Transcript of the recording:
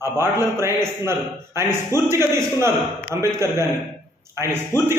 ఆ బాటలను ప్రయాణిస్తున్నారు. ఆయన స్ఫూర్తిగా తీసుకున్నారు అంబేద్కర్ గారిని. ఆయన స్ఫూర్తిగా.